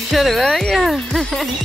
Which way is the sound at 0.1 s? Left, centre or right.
Centre.